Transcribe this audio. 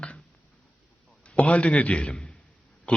O halde ne diyelim?